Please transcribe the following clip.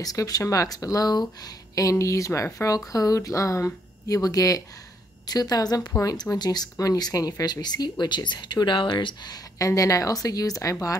Description box below and use my referral code. You will get 2,000 points when you scan your first receipt, which is $2. And then I also used Ibotta.